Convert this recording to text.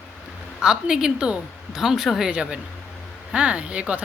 আপনি কিন্তু ধ্বংস হয়ে যাবেন। হ্যাঁ, এই কথা।